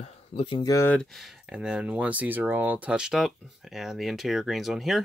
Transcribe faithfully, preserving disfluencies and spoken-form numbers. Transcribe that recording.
Looking good. And then once these are all touched up and the interior grains on here,